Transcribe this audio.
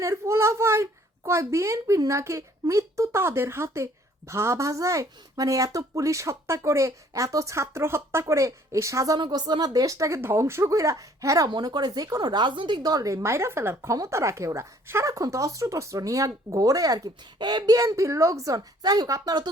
পোলাপাইন কয় বিএনপির নাকি মৃত্যু তাদের হাতে। ভাবা যায়? মানে এত পুলিশ হত্যা করে, এত ছাত্র হত্যা করে, এই সাজানো গোছানো দেশটাকে ধ্বংস কইরা হেরা মনে করে যে কোনো রাজনৈতিক দল রে মাইরা ফেলার ক্ষমতা রাখে ওরা। সারাক্ষণ তো অস্ত্র টস্ত্র নিয়ে ঘোরে আর কি এই বিএনপির লোকজন। যাই হোক, আপনারা তো।